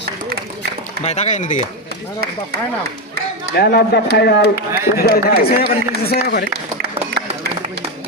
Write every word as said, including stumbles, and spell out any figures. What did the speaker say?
ভাই, তাকাই এদিকে। Man of the final Ujjwal ভাই। করে।